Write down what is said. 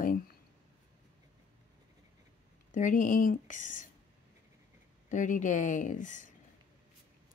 30 inks, 30 days.